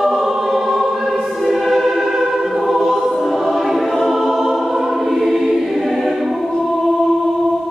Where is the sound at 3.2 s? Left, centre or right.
Centre.